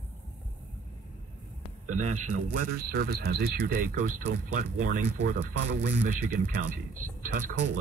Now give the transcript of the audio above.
The National Weather Service has issued a coastal flood warning for the following Michigan counties: Tuscola,